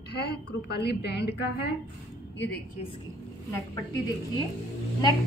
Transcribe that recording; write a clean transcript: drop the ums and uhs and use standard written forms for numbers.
है, कृपाली ब्रांड का है। ये देखिए इसकी नेक पट्टी देखिए, नेक।